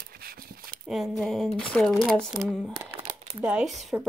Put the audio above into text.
And then, so we have some dice for